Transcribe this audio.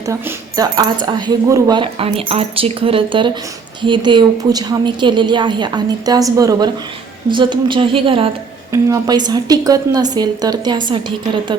तर आज आहे गुरुवार आणि आजची खरं तर ही देवपूजा मी केलेली आहे. आणि त्याचबरोबर जर तुमच्याही घरात पैसा टिकत नसेल तर त्यासाठी खरं तर.